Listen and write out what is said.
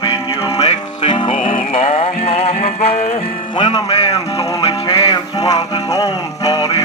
In New Mexico, long, long ago, when a man's only chance was his own 40.